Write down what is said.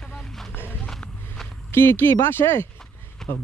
কি কি বাসে?